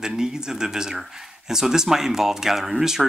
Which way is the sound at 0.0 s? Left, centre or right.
Centre.